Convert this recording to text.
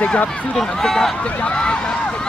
直入，蕭定文直入，直入，直入，直入。